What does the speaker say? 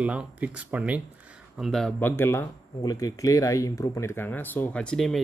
எல்லாம் ஃபிக்ஸ் பண்ணி அந்த பக்கெல்லாம் உங்களுக்கு கிளியர் ஆகி இம்ப்ரூவ் பண்ணியிருக்காங்க. So HDMI.